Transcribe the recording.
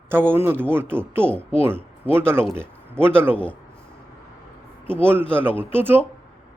다 먹었는데 뭘 또 뭘 달라고 그래? 뭘 달라고? 또 뭘 달라고 그래? 또 줘?